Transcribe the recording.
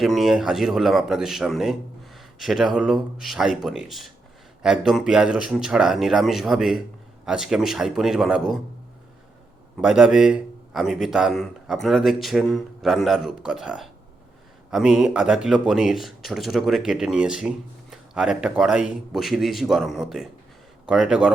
নিয়ে হাজির হলাম আপনাদের সামনে, সেটা হলো শাহি পনির। একদম পেঁয়াজ রসুন ছাড়া নিরামিষভাবে আজকে আমি শাহি পনির বানাবো। By the way, আমি বিতান, আপনারা দেখছেন রান্নার রূপকথা। আমি আধা কিলো পনির ছোট ছোট করে কেটে নিয়েছি আর একটা কড়াই বসিয়ে দিয়েছি গরম হতে। কড়াইটা গরম।